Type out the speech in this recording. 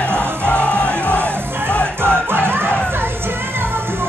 最中の僕。